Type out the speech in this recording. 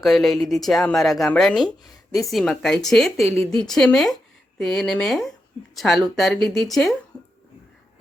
મકાઈ લઈ લીધી છે. આ અમારા ગામડાની દેશી મકાઈ છે, તે લીધી છે મેં. તેને મેં છાલ ઉતારી લીધી છે.